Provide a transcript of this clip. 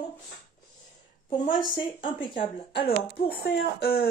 Pour moi, c'est impeccable. Alors, pour faire